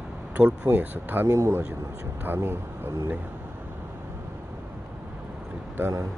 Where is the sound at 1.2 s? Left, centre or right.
Right.